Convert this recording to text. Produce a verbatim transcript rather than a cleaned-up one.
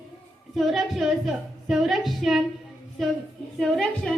संरक्षण संरक्षण संरक्षण.